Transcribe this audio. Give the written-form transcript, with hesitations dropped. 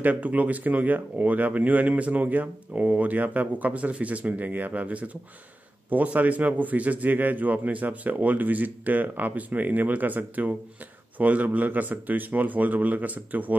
Tap to clock screen हो गया और यहाँ पे न्यू एनिमेशन हो गया और यहाँ पे आपको काफ़ी सारे फीचर्स मिल जाएंगे। यहाँ पे आप देख सकते हो बहुत सारे इसमें आपको फीचर्स दिए गए जो अपने हिसाब से ओल्ड विजिट आप इसमें इनेबल कर सकते हो, फोल्डर ब्लर कर सकते हो, small folder blur कर सकते हो।